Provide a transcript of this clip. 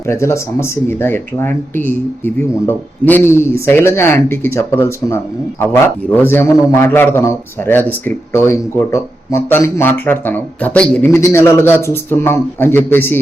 ప్రజల సమస్య మీద ఎట్లాంటి ఇవి ఉండవు. నేను ఈ శైలజ ఆంటీకి చెప్పదలుచుకున్నాను, అవ్వ ఈ రోజేమో నువ్వు మాట్లాడుతున్నావు, సరే అది స్క్రిప్టో ఇంకోటో మొత్తానికి మాట్లాడుతున్నావు, గత 8 నెలలుగా చూస్తున్నాం అని చెప్పేసి.